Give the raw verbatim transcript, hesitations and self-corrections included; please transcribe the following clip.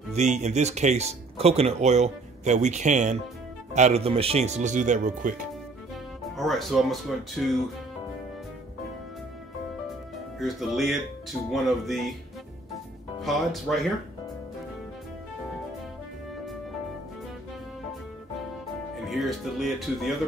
the, in this case, coconut oil that we can out of the machine. So let's do that real quick. All right, so I'm just going to, here's the lid to one of the pods right here. And here's the lid to the other.